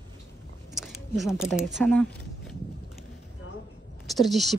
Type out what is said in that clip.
Już Wam podaję cenę. 45.